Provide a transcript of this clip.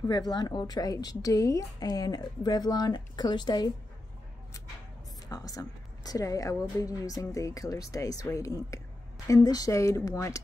Revlon Ultra HD and Revlon Colorstay. It's awesome. Today I will be using the Colorstay Suede Ink in the shade Want